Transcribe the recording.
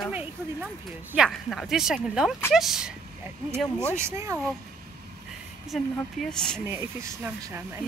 Nee, maar ik wil die lampjes. Ja, nou, dit zijn de lampjes. Ja, heel mooi. Niet zo snel. Dit zijn de lampjes. Nee, even iets langzaam. En